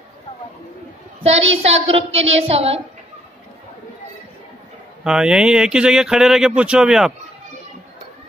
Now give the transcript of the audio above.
Sir ईसा group के लिए सवाल। हाँ, यहीं एक ही जगह खड़े रह के पूछो अभी आप।